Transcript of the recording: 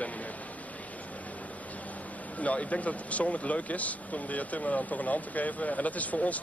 Nou, ik denk dat het persoonlijk leuk is om de heer Timmerman toch een hand te geven. En dat is voor ons.